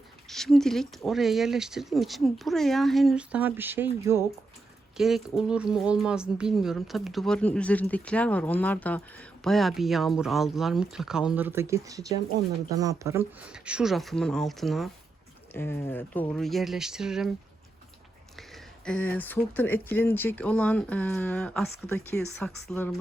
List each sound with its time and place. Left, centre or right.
0.3 s speech: centre
18.3 s speech: centre